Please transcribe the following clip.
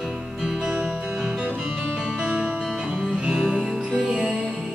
And the view you create.